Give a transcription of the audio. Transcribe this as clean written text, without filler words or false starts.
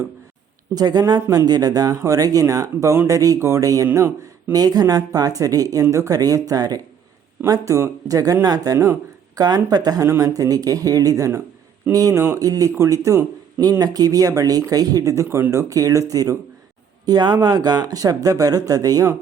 ಜಗನ್ನಾಥ್ ಮಂದಿರದ ಹೊರಗಿನ ಬೌಂಡರಿ ಗೋಡೆಯನ್ನು ಮೇಘನಾಥ್ ಪಾಚರಿ ಎಂದು ಕರೆಯುತ್ತಾರೆ. ಮತ್ತು ಜಗನ್ನಾಥನು ಕಾನ್ಪತ ಹನುಮಂತನಿಗೆ ಹೇಳಿದನು, ನೀನು ಇಲ್ಲಿ ಕುಳಿತು ನಿನ್ನ ಕಿವಿಯ ಬಳಿ ಕೈ ಹಿಡಿದುಕೊಂಡು ಕೇಳುತ್ತಿರು. ಯಾವಾಗ ಶಬ್ದ ಬರುತ್ತದೆಯೋ.